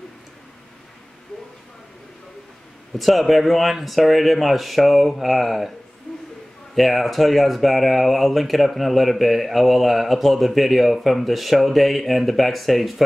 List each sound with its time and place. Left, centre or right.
3.0 s speech: centre
6.1 s a sound: left
6.7 s speech: centre